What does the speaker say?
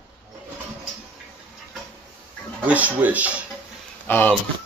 Wish, wish.